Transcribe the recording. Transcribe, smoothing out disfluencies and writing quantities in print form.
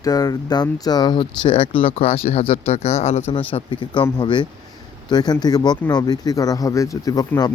এটার দাম চাওয়া হচ্ছে 1,80,000 টাকা, আলোচনা সাপেক্ষে কম হবে। তো এখান থেকে বকনাও বিক্রি করা হবে, যদি বকনা।